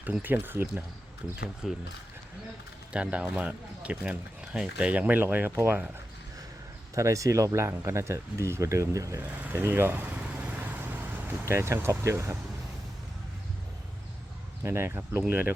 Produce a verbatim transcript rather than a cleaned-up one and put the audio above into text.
ถึงเที่ยงคืนนะครับ ถึงเที่ยงคืนนะ จานดาวมาเก็บงานให้แต่ยังไม่ร้อยครับ เพราะว่า ถ้าได้ซี่รอบล่างก็น่าจะดีกว่าเดิมเยอะเลยนะแต่นี่ก็ ถูกใจช่างกอบเยอะครับ ไม่แน่ครับ ลงเรือเดี๋ยว